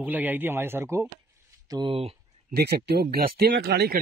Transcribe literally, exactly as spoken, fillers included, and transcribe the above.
भूख लग आई थी हमारे सर को, तो देख सकते हो रास्ते में गाड़ी खड़ी।